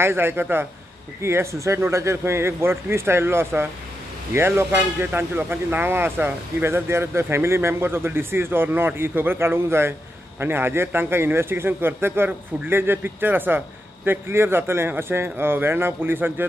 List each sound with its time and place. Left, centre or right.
0.0 s speech: right